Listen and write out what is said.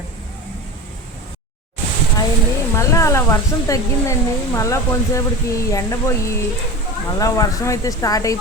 అయింది. మళ్ళీ అలా వర్షం తగ్గిందండి. మళ్ళీ కొంతసేపటికి ఎండపోయి మళ్ళీ వర్షం అయితే స్టార్ట్.